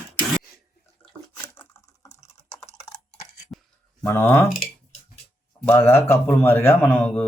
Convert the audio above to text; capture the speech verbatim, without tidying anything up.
మనం బాగా కప్పులు మారిగా మనం.